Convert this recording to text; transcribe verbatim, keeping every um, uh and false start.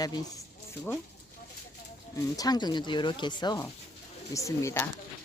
쓰고 음, 창 종류도 이렇게 해서 있습니다.